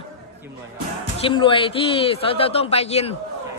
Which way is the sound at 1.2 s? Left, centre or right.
Centre.